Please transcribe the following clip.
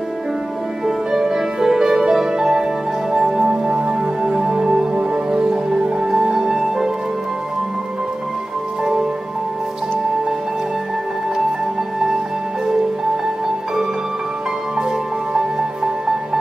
(no speech)